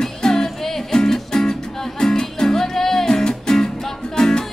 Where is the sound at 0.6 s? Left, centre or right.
Centre.